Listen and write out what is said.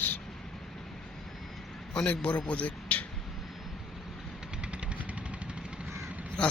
অনেক বড় প্রজেক্ট।